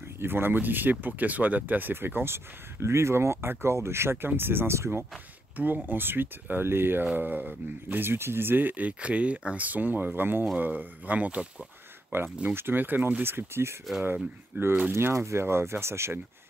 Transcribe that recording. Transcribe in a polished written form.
Ils vont la modifier pour qu'elle soit adaptée à ses fréquences. Lui vraiment accorde chacun de ses instruments pour ensuite les utiliser et créer un son vraiment, vraiment top, quoi. Voilà, donc je te mettrai dans le descriptif le lien vers sa chaîne.